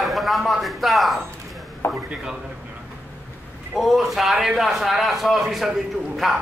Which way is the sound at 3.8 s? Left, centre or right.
Centre.